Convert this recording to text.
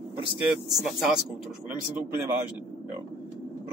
Prostě s nadsázkou trošku, nemyslím to úplně vážně, jo.